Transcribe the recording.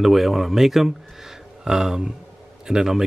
The way I want to make them. And then I'll make